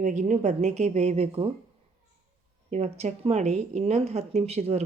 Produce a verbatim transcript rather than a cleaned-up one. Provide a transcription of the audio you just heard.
ಇವಾಗ ಇನ್ನೂ ಬದನೆಕಾಯಿ ಬೇಯಬೇಕು. ಇವಾಗ ಚೆಕ್ ಮಾಡಿ ಇನ್ನೊಂದು ಹತ್ತು ನಿಮಿಷದವರೆಗೂ.